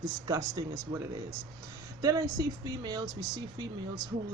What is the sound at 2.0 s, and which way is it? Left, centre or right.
Speech, centre.